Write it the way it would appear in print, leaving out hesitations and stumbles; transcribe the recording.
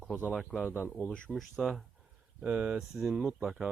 Kozalaklardan oluşmuşsa sizin mutlaka